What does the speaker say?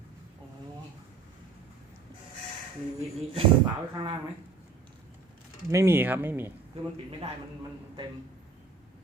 อ๋อ มีฝาไว้ข้างล่างไหม ไม่มีครับไม่มี คือมันปิดไม่ได้มันเต็ม